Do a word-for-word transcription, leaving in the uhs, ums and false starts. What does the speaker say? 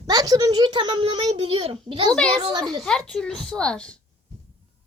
Ben turuncuyu tamamlamayı biliyorum. Biraz zor Bu beyazın olabilir. Her türlüsü var.